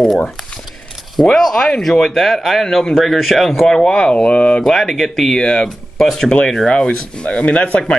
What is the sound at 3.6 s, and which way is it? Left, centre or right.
Speech, centre.